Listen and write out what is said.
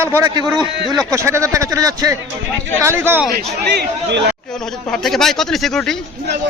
বড় একটি গরু 2,60,000 টাকা চলে যাচ্ছে কালীগঞ্জ হজরতপুর হাট থেকে। ভাই, কত নিচ্ছে গরুটি?